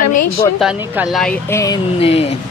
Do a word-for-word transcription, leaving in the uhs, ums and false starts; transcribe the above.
Botanical Light en eh,